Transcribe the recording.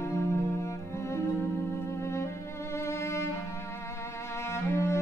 (no speech)